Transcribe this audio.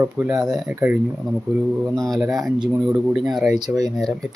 കുഴപ്പമില്ലാതെ കഴിഞ്ഞു. നമുക്കൊരു 4:30-5 മണിയോട് കൂടി ഞായറാഴ്ച വൈകുന്നേരം.